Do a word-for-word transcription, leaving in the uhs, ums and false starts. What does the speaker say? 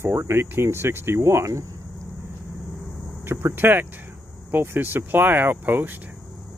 Fort in eighteen sixty-one to protect both his supply outpost.